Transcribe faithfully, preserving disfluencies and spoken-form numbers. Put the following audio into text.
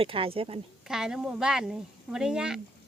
ไปขายใช่ปะนี่ ขายในหมู่บ้านนี่บ่ได้ยาก